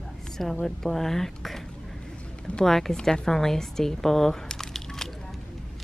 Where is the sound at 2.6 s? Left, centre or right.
Centre.